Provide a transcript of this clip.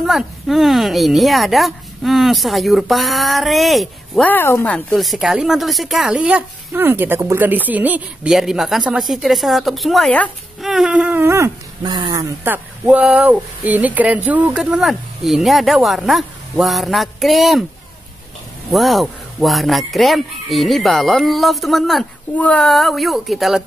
Teman-teman. Ini ada sayur pare. Wow, mantul sekali, mantul sekali ya. Kita kumpulkan di sini biar dimakan sama si Triceratops semua ya. Mantap. Wow, ini keren juga teman-teman. Ini ada warna krem. Wow, warna krem. Ini balon love teman-teman. Wow, yuk kita